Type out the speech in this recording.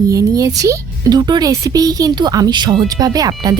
নিয়ে নিয়েছি। দুটো রেসিপিই কিন্তু আমি সহজভাবে আপনাদের